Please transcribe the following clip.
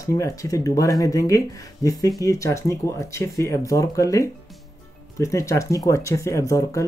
में अच्छे से डूबा रहने देंगे, जिससे कि ये चाशनी को अच्छे से एब्जॉर्ब कर ले। तो इसने चाशनी को अच्छे से एब्जॉर्ब कर।